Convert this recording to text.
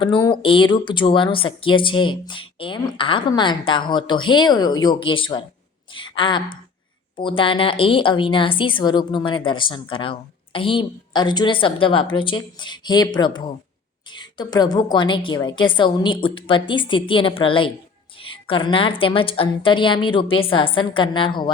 આપનું એ રૂપ જોવાનું શક્ય છે એમ આપ માનતા હો તો હે યોગેશ્વર, આપ પોતાના એ અવિનાશી સ્વરૂપનું મને દર્શન કરાવો. અહીં અર્જુને શબ્દ વાપર્યો છે હે પ્રભુ. તો પ્રભુ કોને કહેવાય? કે સૌની ઉત્પત્તિ, સ્થિતિ અને પ્રલય કરનાર તેમજ અંતર્યામી રૂપે શાસન કરનાર હોવા.